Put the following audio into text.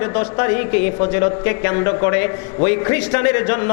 10 তারিখ এই ফজিলতকে কেন্দ্র করে ওই খ্রিস্টানের জন্য।